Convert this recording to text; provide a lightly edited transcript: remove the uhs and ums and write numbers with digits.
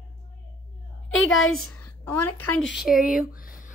Hey guys, I want to kind of share you.